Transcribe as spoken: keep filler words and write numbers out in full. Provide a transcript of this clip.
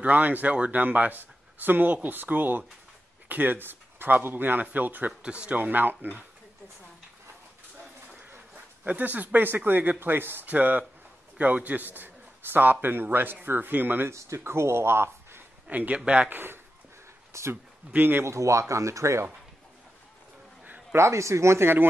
Drawings that were done by some local school kids, probably on a field trip to Stone Mountain. But this is basically a good place to go just stop and rest for a few minutes to cool off and get back to being able to walk on the trail. But obviously, one thing I do want